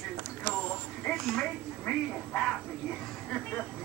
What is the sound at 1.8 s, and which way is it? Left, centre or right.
Bow-wow, centre.